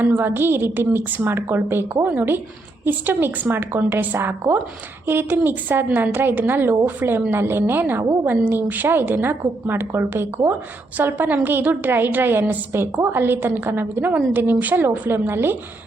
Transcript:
ನಿಧಾನವಾಗಿ ಈ ರೀತಿ ಮಿಕ್ಸ್ ಮಾಡ್ಕೊಳ್ಬೇಕು. ನೋಡಿ, ಇಷ್ಟು ಮಿಕ್ಸ್ ಮಾಡಿಕೊಂಡ್ರೆ ಸಾಕು. ಈ ರೀತಿ ಮಿಕ್ಸ್ ಆದ ನಂತರ ಇದನ್ನು ಲೋ ಫ್ಲೇಮ್ನಲ್ಲೇ ನಾವು 1 ನಿಮಿಷ ಇದನ್ನು ಕುಕ್ ಮಾಡ್ಕೊಳ್ಬೇಕು. ಸ್ವಲ್ಪ ನಮಗೆ ಇದು ಡ್ರೈ ಡ್ರೈ ಅನ್ನಿಸ್ಬೇಕು. ಅಲ್ಲಿ ತನಕ ನಾವು ಇದನ್ನು 1 ನಿಮಿಷ ಲೋ ಫ್ಲೇಮ್ನಲ್ಲಿ.